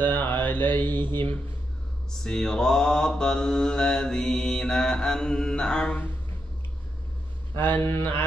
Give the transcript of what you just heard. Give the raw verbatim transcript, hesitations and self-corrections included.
عليهم. Siratal ladzina an'am. أنعمت.